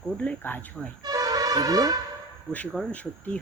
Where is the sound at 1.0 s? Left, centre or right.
Right.